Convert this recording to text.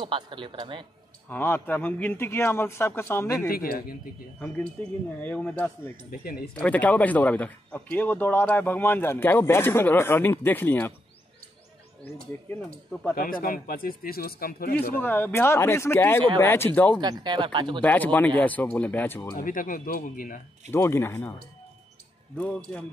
पास कर लिया ओकरा में। हाँ, तब हम गिनती किया, हम साहब के सामने गिनती किया, गिनती किया। हम गिनती गिने हैं, एगो में 10 लेकर। देखिए ना इसमें अभी तक क्या वो बैच दौड़ा अभी तक? अब के वो दौड़ा रहा है भगवान जाने। क्या वो बैच रनिंग देख लिए आप? देखिए ना तो पता कम से कम 25-30 उस कम थोड़ा। 30 को बिहार पुलिस में अरे क्या वो बैच दो बैच बन गया, सो बोले बैच बोले। अभी तक में 2 को गिना है। 2 गिना है ना, 2 के हम।